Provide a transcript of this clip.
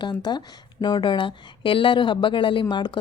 ಅಂತ ನೋಡೋಣ. ಎಲ್ಲರೂ ಹಬ್ಬಗಳಲ್ಲಿ ಮಾಡ್ಕೊ.